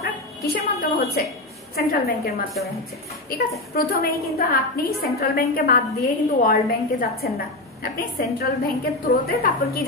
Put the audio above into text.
কিসের মাধ্যমে হচ্ছে? সেন্ট্রাল ব্যাংকের মাধ্যমে হচ্ছে, ঠিক আছে? প্রথমেই কিন্তু আপনি সেন্ট্রাল ব্যাংকে বাদ দিয়ে কিন্তু ওয়ার্ল্ড ব্যাংকে যাচ্ছেন না, আপনি সেন্ট্রাল ব্যাংকের থ্রুতে তারপর কি?